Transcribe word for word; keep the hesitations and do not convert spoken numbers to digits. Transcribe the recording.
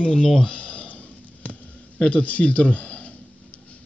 Но этот фильтр.